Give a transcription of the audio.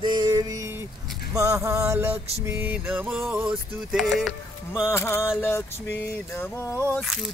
देवी महालक्ष्मी नमोस्तुते, महालक्ष्मी नमोस्तुते.